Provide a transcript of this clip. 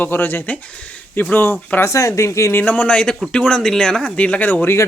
ఒక రోజు అయితే ఇప్పుడు ప్రస్తుతం దీనికి నిన్న మొన్న అయితే కుట్టి కూడా తినలేనా, దీంట్లోకైతే ఒరిగడ్డ.